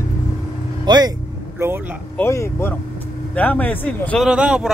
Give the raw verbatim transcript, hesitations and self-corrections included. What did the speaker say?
Oye, lo, la, oye, bueno, déjame decir, nosotros estamos por